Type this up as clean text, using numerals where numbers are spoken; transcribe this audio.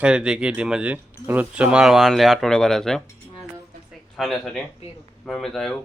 खरेदी केली, म्हणजे रोजचं माळवा आणले आठवड्याभराचं खाण्यासाठी. मम्मीचा.